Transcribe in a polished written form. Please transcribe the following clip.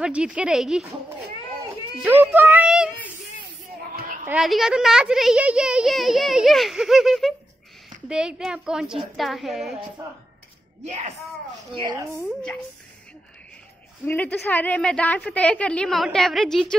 जीत के रहेगी। 2 पॉइंट। राधिका तो नाच रही है। ये। देखते हैं अब कौन जीतता है। Yes, yes, yes. मैंने तो सारे मैदान फतेह कर लिए, माउंट एवरेस्ट जीत।